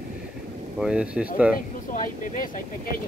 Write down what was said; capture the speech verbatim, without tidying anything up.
Oye, sí está. Ahorita incluso hay bebés, hay pequeños.